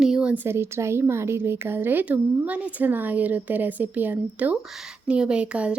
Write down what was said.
ನೀವು ಒಂದ್ಸರಿ ಟ್ರೈ ಮಾಡಿರಬೇಕಾದ್ರೆ ತುಂಬಾ ಚೆನ್ನಾಗಿರುತ್ತೆ ರೆಸಿಪಿ ಅಂತೂ. ನೀವು ಬೇಕಾದರೆ.